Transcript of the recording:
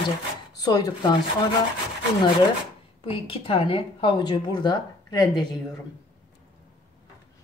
Soyduktan sonra bunları, bu iki tane havucu burada rendeliyorum.